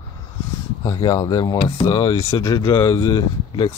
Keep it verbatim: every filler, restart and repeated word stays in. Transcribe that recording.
Regardez-moi ça. Ici, j'ai déjà de.